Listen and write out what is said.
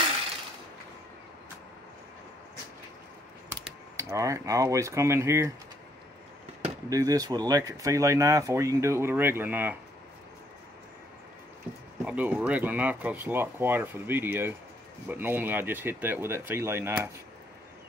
Alright, I always come in here, do this with an electric fillet knife, or you can do it with a regular knife. I'll do it with a regular knife because it's a lot quieter for the video, but normally I just hit that with that fillet knife.